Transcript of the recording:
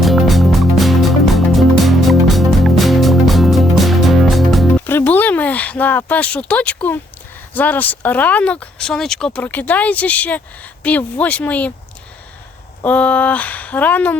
Прибули ми на першу точку. Зараз ранок, сонечко прокидається ще 7:30. Рано.